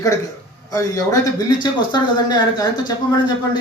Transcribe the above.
ఇక్కడికి ఎవడైతే బిల్లు ఇచ్చేకి వస్తాడు కదండి, ఆయనతో చెప్పమని చెప్పండి.